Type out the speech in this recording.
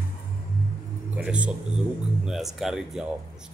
Колесо без рук, но я с горы делал, потому что